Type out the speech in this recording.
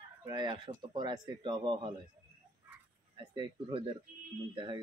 প্রায় এক সপ্তাহ পর আজকে একটু আবহাওয়া ভালো হয়েছে, আজকে একটু রোদের মুখ দেখা।